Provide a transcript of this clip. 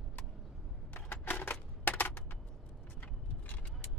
(no speech)